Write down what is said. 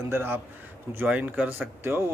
अंदर आप ज्वाइन कर सकते हो।